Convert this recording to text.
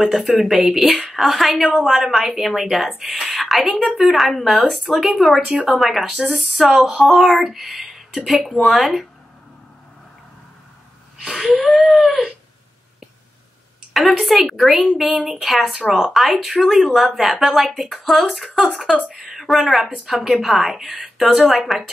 With the food baby. I know a lot of my family does. I think the food I'm most looking forward to, oh my gosh, this is so hard to pick one. I'm gonna have to say green bean casserole. I truly love that, but like the close, close, close runner-up is pumpkin pie. Those are like my